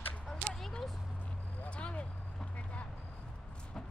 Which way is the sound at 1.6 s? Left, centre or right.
Left.